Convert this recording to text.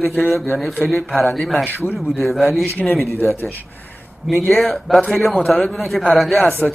که یعنی خیلی پرنده مشهوری بوده ولی هیچکی نمیدیدتش. می‌گه بعد خیلی معتقد بودن که پرنده.